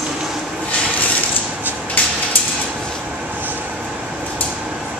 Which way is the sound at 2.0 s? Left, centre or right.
Left.